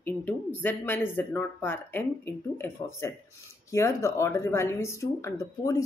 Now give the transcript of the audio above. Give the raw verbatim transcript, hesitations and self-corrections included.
into z minus z naught power m into f of z. Here the order value is two and the pole is